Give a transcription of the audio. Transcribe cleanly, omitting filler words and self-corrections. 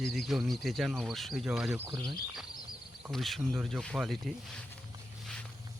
যদি কেউ নিতে চান অবশ্যই যোগাযোগ করবেন। খুবই সৌন্দর্য কোয়ালিটি।